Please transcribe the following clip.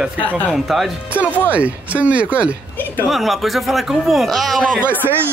Fiquei com vontade. Você não foi? Você não ia com ele? Então. Mano, uma coisa é eu falar que eu vou. Ah, uma coisa é